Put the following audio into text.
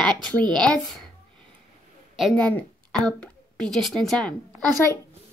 Actually is. And then I'll be just in time. That's like.